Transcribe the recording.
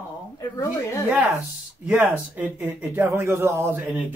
It really is. Yes, yes. It definitely goes with the olives, and it